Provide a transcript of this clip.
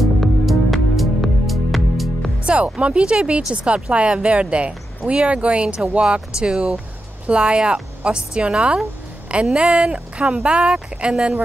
So, Mompiche Beach is called Playa Verde. We are going to walk to Playa Ostional and then come back, and then we're